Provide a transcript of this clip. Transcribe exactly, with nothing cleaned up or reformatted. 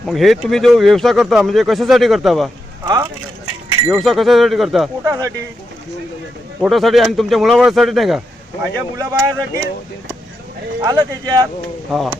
मग हे तुम्ही जो व्यवसाय करता म्हणजे कशासाठी करता बा? हा. व्यवसाय कशासाठी करता? पोटासाठी. पोटासाठी आणि तुमच्या मुलाबाळासाठी नाही का? माझ्या मुलाबाळासाठी आलं त्याच्यात. हा.